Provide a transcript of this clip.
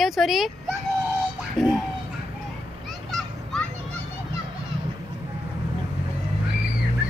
छोरी।